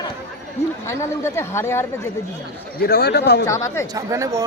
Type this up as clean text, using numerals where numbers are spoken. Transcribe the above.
Team ফাইনালে উঠেছে, হারে হারবে, যেতে জিতবে। যেটা হয় একটা পাবো। চাপ আছে? চাপ।